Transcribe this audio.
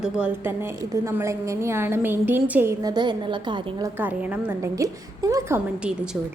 അതുപോലെ തന്നെ ഇത് നമ്മളെങ്ങനെയാണ് മെയിൻറ്റെയിൻ ചെയ്യുന്നത് എന്നുള്ള കാര്യങ്ങളൊക്കെ അറിയണം എന്നുണ്ടെങ്കിൽ നിങ്ങൾ കമൻറ്റ് ചെയ്ത് ചോദിക്കുക.